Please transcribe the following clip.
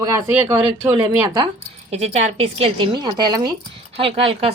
बघा, असं एकावर एक ठेवलं मी. आता याचे 4 पीस केलते मी. आता याला मी हलका हलका.